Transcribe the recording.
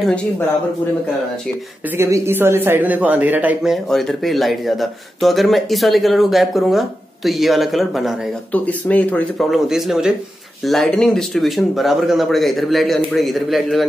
होनी चाहिए, बराबर पूरे में कलर आना चाहिए। जैसे कि अभी इस वाले साइड में देखो अंधेरा टाइप में है और इधर पे लाइट ज्यादा, तो अगर मैं इस वाले कलर को गायब करूंगा तो ये वाला कलर बना रहेगा। तो इसमें थोड़ी सी प्रॉब्लम होती है, इसलिए मुझे लाइटनिंग डिस्ट्रीब्यूशन बराबर करना पड़ेगा। इधर भी लाइट लगानी पड़ेगी, इधर भी लाइट लगानी।